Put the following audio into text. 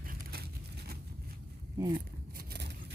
เนี่ย